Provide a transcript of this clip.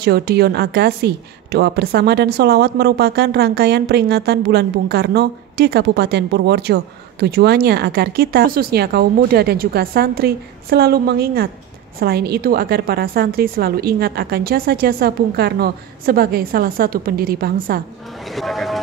Dion Agasi, doa bersama dan solawat merupakan rangkaian peringatan Bulan Bung Karno di Kabupaten Purworejo. Tujuannya agar kita, khususnya kaum muda dan juga santri, selalu mengingat. Selain itu, agar para santri selalu ingat akan jasa-jasa Bung Karno sebagai salah satu pendiri bangsa.